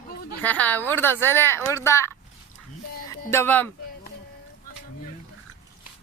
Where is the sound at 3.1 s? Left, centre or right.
Centre.